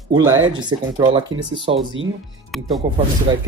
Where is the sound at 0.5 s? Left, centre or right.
Centre.